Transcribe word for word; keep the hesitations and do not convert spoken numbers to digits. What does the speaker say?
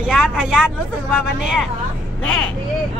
ญาติทายาทรู้สึกว่าวันนี้ นี่